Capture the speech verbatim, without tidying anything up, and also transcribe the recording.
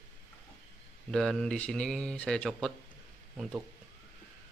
Dan di sini saya copot untuk.